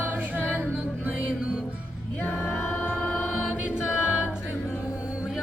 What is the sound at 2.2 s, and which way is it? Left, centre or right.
Music, left.